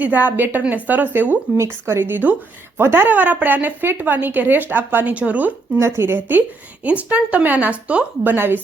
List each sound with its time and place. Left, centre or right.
0.0 s speech: right
1.5 s speech: right; by 5.5 s centre
5.8 s speech: right